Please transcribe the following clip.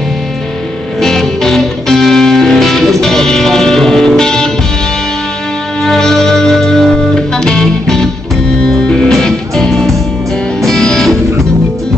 It's called Coffee Rock.